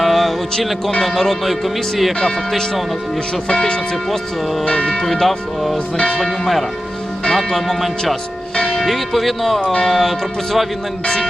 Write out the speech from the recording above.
Очільником народної комісії, яка фактично, що фактично цей пост відповідав званню мера на той момент часу. І відповідно пропрацював він на цій